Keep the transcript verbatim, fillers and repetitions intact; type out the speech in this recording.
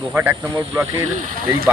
গোঘাট এক নম্বর ব্লকের এই।